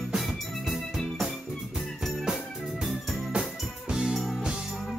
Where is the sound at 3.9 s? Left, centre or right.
Centre.